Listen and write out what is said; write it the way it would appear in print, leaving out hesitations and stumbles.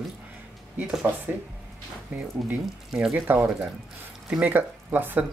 ඊට පස්සේ මේ උඩින් මේ වගේ තවර ගන්න. ඉතින් මේක ලස්සනට.